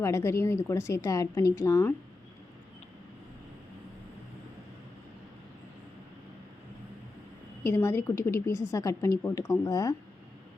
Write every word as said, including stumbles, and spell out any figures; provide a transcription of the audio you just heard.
வடகரியும் இது கூட சேர்த்து ஆட் பண்ணிக்கலாம். இது மாதிரி குட்டி குட்டி பீசஸாக கட் பண்ணி போட்டுக்கோங்க.